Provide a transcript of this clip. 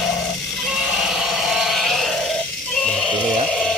Nah, ini ya.